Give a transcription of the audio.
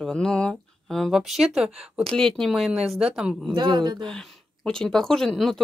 Но вообще-то вот летний майонез, да, там делают. Да. Очень похоже, ну,